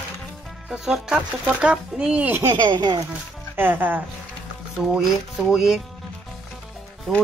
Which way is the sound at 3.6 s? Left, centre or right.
Right.